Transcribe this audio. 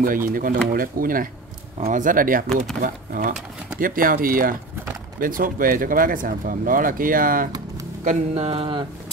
10.000 cho con đồng hồ led cũ như này. Đó, rất là đẹp luôn các bạn. Đó. Tiếp theo thì bên shop về cho các bác cái sản phẩm đó là cái cân.